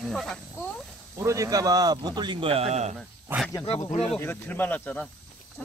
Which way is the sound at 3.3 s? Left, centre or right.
Right.